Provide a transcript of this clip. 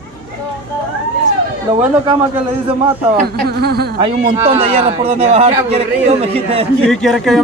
Lo bueno, cama, que le dice Mata, va. Hay un montón de hierro por donde bajar. ¿Quiere que yo me quite de aquí? Sí, quiere que yo